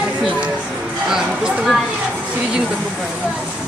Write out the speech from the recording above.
Нет. А, ну просто вы серединка другая.